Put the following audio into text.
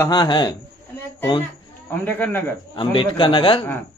कहाँ है? कौन? अम्बेडकर नगर। अम्बेडकर नगर। हाँ।